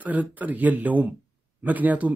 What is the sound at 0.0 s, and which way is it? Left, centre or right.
A man's voice, centre.